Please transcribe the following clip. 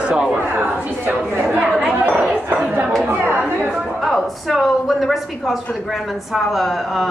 Oh, so when the recipe calls for the Garam Masala,